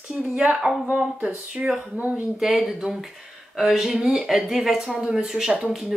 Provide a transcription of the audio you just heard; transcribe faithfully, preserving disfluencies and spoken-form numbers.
Qu'il y a en vente sur mon Vinted, donc euh, j'ai mis des vêtements de Monsieur Chaton qui ne